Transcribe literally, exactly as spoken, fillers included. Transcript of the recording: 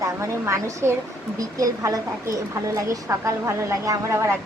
তার মানে মানুষের বিকেল ভালো থাকে, ভালো লাগে, সকাল ভালো লাগে, আমার আবার।